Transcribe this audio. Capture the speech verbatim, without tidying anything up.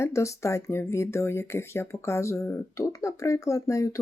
Достатньо відео, яких я показую тут, наприклад, на YouTube.